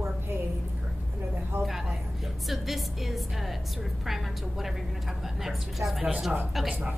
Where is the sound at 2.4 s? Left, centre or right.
Centre.